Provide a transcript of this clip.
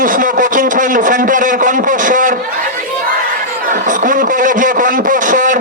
Krishna coaching সেন্টারের কণ্ঠস্বর, school কলেজে কণ্ঠস্বর।